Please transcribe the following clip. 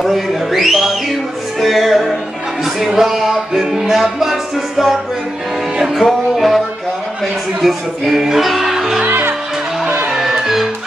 Afraid everybody would stare. You see, Rob didn't have much to start with, and cold water kind of makes it disappear.